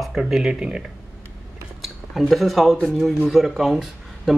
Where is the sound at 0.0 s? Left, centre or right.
Centre.